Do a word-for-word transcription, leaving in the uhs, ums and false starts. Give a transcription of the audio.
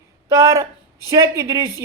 तर शेख इद्रिस.